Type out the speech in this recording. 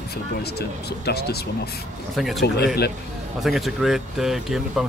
For the boys to sort of dust this one off. I think it's a great game to bounce.